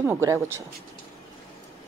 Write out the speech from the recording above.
ମୋଗରା ଗଛ।